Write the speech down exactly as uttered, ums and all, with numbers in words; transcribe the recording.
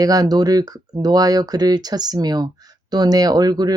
내가 노를 노하여 그를 쳤으며 또 내 얼굴을.